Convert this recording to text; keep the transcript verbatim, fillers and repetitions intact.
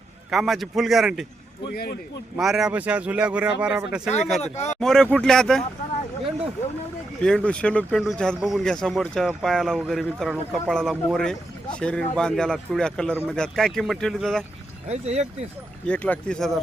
कामाची फुल गॅरंटी. मार्या बशा, झुल्या घुऱ्या, बारा बटा सगळी खात्री. मोरे कुठले हात? पेंडू, शेलू पेंडूचे हात बघून घ्या. समोरच्या पायाला वगैरे मित्रांनो, कपाळाला मोरे, शरीर बांध्याला पिवळ्या कलर मध्ये हात. काय किंमत ठेवली दादा? एकतीस. एक लाख तीस हजार.